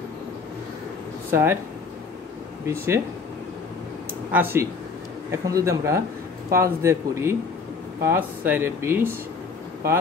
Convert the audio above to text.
4 20-এ 80। এখন যদি আমরা 5 দিয়ে করি, 5 4-এ 20, 5।